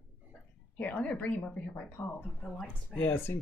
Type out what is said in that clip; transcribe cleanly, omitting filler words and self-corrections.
Here, I'm going to bring him over here by Paul. The light's better. Yeah, it seems.